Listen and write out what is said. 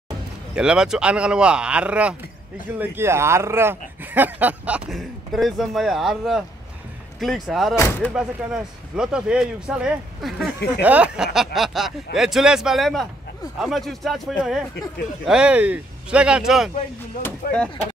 Julle wat so aangaan oor hare. Ek like die hare. Tres aan my hare. Kliks hare. Dit was 'n kinders. Lot of hair you sell, eh? Yeah, Julius Malema. How much you charge for your hair? Hey, Sleg aan John.